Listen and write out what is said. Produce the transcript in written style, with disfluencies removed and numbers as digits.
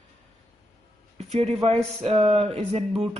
If your device is in boot.